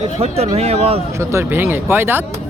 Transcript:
70 ভেঙে বল। 70 ভেঙে। কয় দাঁত?